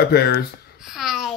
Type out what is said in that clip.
Hi, Paris. Hi.